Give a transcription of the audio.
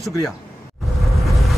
शुक्रिया।